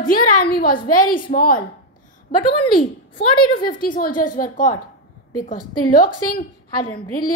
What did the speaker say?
Their army was very small, but only 40 to 50 soldiers were caught because Trilok Singh had a